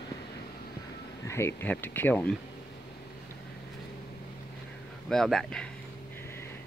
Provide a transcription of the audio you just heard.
I hate to have to kill them. Well, about